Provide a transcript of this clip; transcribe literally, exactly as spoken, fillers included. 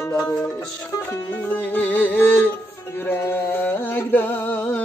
Ular ishqi yurakda.